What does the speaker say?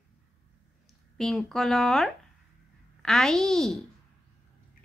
Pink color, I.